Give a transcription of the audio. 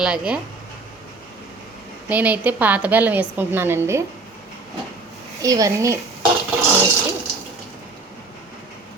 అలాగే నేనైతే పాత బెల్లం వేసుకుంటున్నానండి. ఇవన్నీ వేసి.